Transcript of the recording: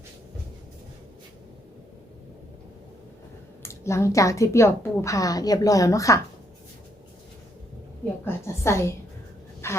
หลังจากที่เปรี้ยวปูผ้าเรียบร้อยแล้วเนาะค่ะ เปรี้ยวก็จะใส่ ผ้า